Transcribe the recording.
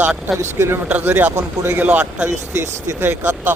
28 kilometre जरी आपण पुढे गेलो, 28-30, तिथे एक आत्ता.